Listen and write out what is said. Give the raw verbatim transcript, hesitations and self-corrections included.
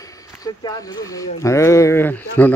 Ờ, nó.